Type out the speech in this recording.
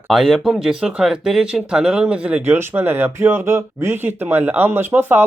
Ay Yapım Cesur karakteri için Taner Ölmez ile görüşmeler yapıyordu. Büyük ihtimalle anlaşma